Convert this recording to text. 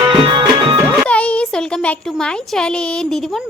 Guys, welcome back to my channel দিদিমন।